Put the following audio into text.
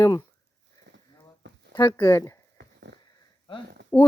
ม ถ้าเกิด Ha?